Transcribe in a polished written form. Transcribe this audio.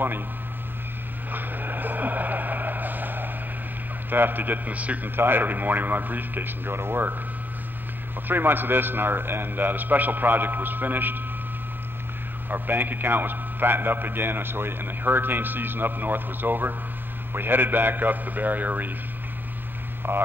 Funny to have to get in a suit and tie every morning with my briefcase and go to work. Well, 3 months of this, and the special project was finished. Our bank account was fattened up again, and the hurricane season up north was over. We headed back up the Barrier Reef.